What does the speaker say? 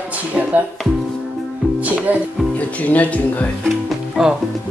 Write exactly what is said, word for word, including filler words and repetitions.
切又得，切咧要轉一轉佢。哦。